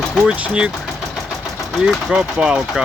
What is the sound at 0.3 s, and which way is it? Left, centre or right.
Speech, centre.